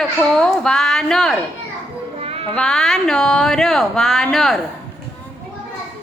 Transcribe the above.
લખો વાનર, વાનર, વાનર.